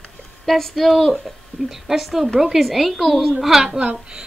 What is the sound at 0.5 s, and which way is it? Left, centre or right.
A woman's voice, centre.